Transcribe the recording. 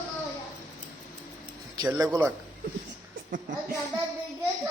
Kelle kulak.